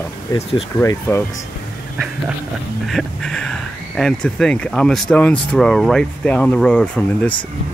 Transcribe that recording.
It's just great, folks. And to think, I'm a stone's throw right down the road from this.